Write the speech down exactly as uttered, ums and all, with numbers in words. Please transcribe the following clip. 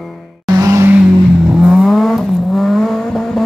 (no speech)